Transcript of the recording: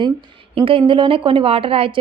ఇంకా ఇందులోనే కొన్ని వాటర్ యాడ్.